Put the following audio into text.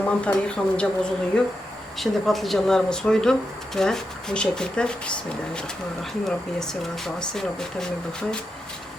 Mantar yıkanınca bozuluyor. Şimdi patlıcanlarımı soydum ve bu şekilde Bismillahirrahmanirrahim. Rabbi yessir ve tuassir, Rabbi temmim bil hayr.